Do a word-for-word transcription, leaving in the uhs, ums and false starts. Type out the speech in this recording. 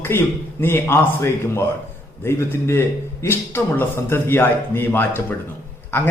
ഒക്കെയും നീ ആശ്രയിക്കുമ്പോൾ ദൈവത്തിന്റെ ഇഷ്ടമുള്ള സന്തതിയായി നീ മാറ്റപ്പെടുന്നു. അങ്ങനെ.